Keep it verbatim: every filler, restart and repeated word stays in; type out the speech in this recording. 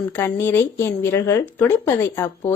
உன் கண்ணீரை என் விரல்கள் துடைப்பதை அப்போது.